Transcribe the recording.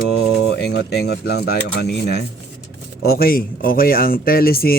Engot-engot lang tayo kanina. Okay ang Telesin.